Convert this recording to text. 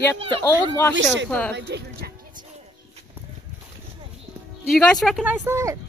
Yep, the old Washoe Club. Do you guys recognize that?